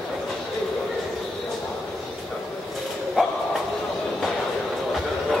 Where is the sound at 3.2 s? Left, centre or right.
Centre.